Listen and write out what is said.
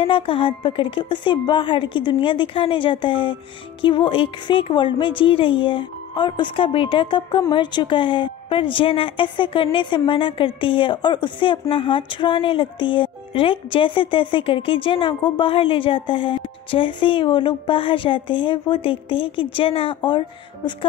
जेना का हाथ पकड़ के उसे बाहर की दुनिया दिखाने जाता है कि वो एक फेक वर्ल्ड में जी रही है और उसका बेटा कब का मर चुका है। पर जेना ऐसा करने से मना करती है और उससे अपना हाथ छुड़ाने लगती है। रेक जैसे तैसे करके जेना को बाहर ले जाता है। जैसे ही वो लोग बाहर जाते हैं वो देखते हैं कि जेना और उसका।